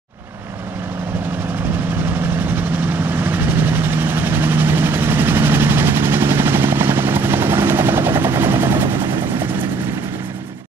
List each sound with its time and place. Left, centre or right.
2.0 s vehicle: right